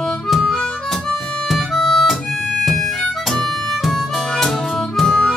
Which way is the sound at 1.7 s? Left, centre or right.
Centre.